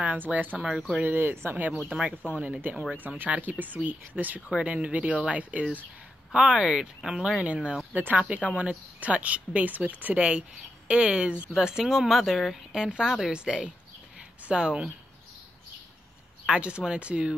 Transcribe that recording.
Last time I recorded it, something happened with the microphone and it didn't work, so I'm trying to keep it sweet. This recording video life is hard. I'm learning though. The topic I want to touch base with today is the single mother and Father's Day. So I just wanted to